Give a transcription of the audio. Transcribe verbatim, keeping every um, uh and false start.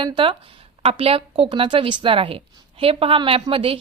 आपल्या कोकणाचा विस्तार आहे. हे पहा मॅपमध्ये.